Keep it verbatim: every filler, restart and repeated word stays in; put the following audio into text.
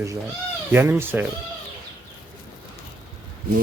Приїжджаю. Я не місцевий. Ну,